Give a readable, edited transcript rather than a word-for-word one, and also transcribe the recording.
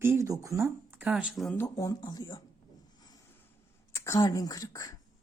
Bir dokunan karşılığında 10 alıyor. Kalbin kırık.